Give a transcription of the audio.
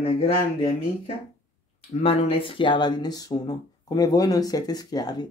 Una grande amica, ma non è schiava di nessuno, come voi non siete schiavi.